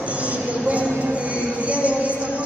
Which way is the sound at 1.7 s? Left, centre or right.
Right.